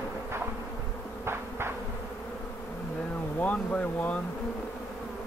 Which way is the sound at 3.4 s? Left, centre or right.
Centre.